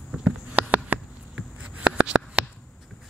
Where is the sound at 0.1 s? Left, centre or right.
Centre.